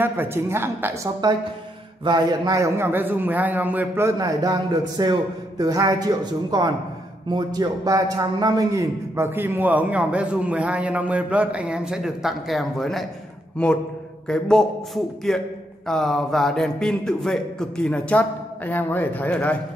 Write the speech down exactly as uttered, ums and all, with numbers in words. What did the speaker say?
Và chính hãng tại Shoptech. Và hiện nay ống nhòm Bezum mười hai năm mươi Plus này đang được sale từ hai triệu xuống còn một triệu ba trăm năm mươi nghìn. Và khi mua ống nhòm Bezum mười hai nhân năm mươi Plus, anh em sẽ được tặng kèm với lại một cái bộ phụ kiện uh, và đèn pin tự vệ cực kỳ là chất, anh em có thể thấy ở đây.